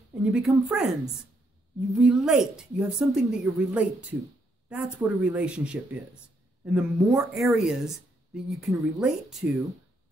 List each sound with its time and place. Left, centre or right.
0.2 s speech: centre
2.0 s speech: centre